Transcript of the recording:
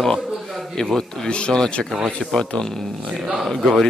И вот Вишванатха Чакраварти Пад, он говорит.